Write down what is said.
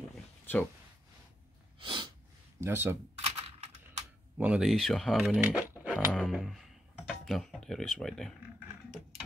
So that's one of the issues I have in it. No, there is right there.